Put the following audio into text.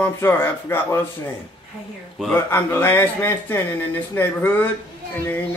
I'm sorry, I forgot what I was saying. I hear. Well, But I'm the last man standing in this neighborhood, and there ain't